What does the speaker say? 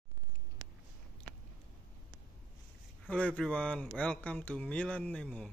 Hello everyone, welcome to Milan Nemo.